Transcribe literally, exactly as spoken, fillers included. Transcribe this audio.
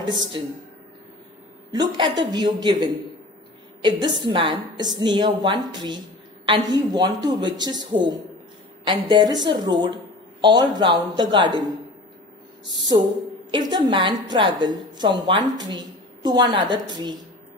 Distance. Look at the view given. If this man is near one tree and he want to reach his home, and there is a road all round the garden. So if the man travel from one tree to another tree,